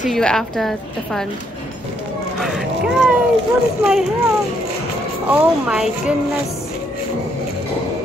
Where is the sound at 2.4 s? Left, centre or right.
Centre.